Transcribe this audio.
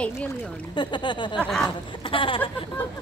Million.